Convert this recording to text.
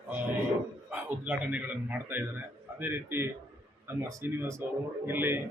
ಉದ್ಘಾಟನೆಗಳನ್ನು ಮಾಡ್ತಾ ಇದ್ದಾರೆ. ಅದೇ ರೀತಿ ನಮ್ಮ ಶ್ರೀನಿವಾಸ್ ಅವರು ಇಲ್ಲಿ.